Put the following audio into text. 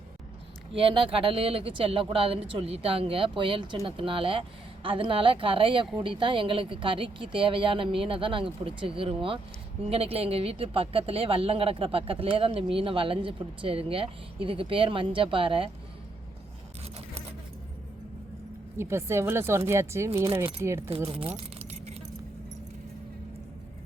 ஏன்னா கடல்களுக்கு செல்லக்கூடாதுன்னு சொல்லிட்டாங்க புயல் சின்னத்தினால. அதனால கரையை கூடி தான் எங்களுக்கு கறிக்கு தேவையான மீனை தான் நாங்கள் பிடிச்சிக்கிருவோம். இங்கனக்கில் எங்கள் வீட்டு பக்கத்துலேயே வல்லம் கிடக்கிற பக்கத்துலேயே தான் இந்த மீனை வளைஞ்சு பிடிச்சிருங்க. இதுக்கு பேர் மஞ்சப்பாறை. இப்போ செவில் சுரண்டியாச்சு, மீனை வெட்டி எடுத்துக்கிருவோம்.